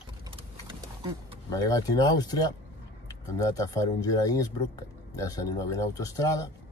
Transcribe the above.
Ma arrivati in Austria, sono andato a fare un giro a Innsbruck, adesso sono di nuovo in autostrada.